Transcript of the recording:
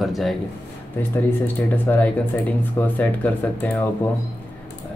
कर जाएगी। तो इस तरीके से status bar icon settings को सेट कर सकते हैं ओप्पो।